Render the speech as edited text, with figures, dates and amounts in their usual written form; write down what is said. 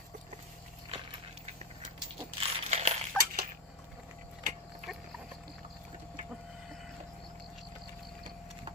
(no speech)